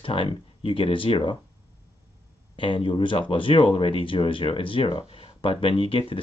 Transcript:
Time you get a 0, and your result was 0 already, 0, 0 is 0. But when you get to the